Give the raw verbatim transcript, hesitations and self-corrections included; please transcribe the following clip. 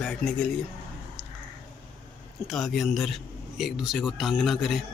बैठने के लिए, ताकि अंदर एक दूसरे को तंग ना करें।